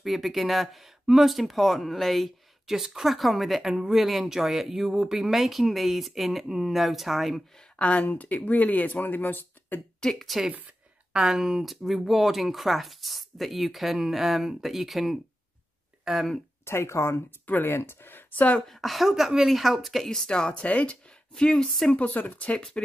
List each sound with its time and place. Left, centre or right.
0.0 s speech: centre
2.6 s speech: centre
7.8 s speech: left
8.1 s speech: left
10.1 s speech: centre
11.1 s speech: centre
16.6 s speech: left
17.5 s speech: left
18.7 s speech: centre
20.2 s speech: left
20.6 s speech: left
20.9 s speech: left
21.9 s speech: left